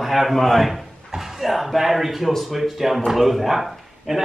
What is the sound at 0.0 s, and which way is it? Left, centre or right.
Speech, centre.